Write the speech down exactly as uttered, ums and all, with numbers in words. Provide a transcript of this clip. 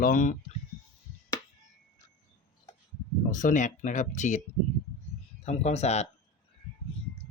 ลอง เอาโซแนกนะครับ ฉีด ทำความสะอาด